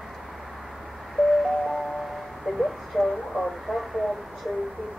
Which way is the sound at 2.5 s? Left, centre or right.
Right.